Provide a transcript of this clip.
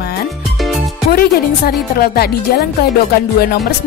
Puri Gading Sari terletak di Jalan Kledokan 2 nomor